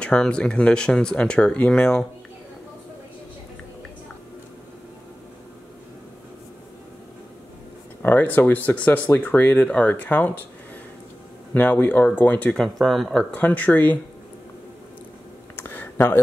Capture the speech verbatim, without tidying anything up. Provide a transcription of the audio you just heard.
Terms and conditions, enter our email. All right, so we've successfully created our account. Now we are going to confirm our country. Now